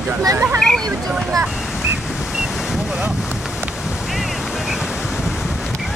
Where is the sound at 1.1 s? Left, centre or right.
Right.